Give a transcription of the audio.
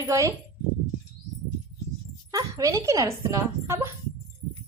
Going? వెనక్కి నడుస్తున్నావు అబ్బా.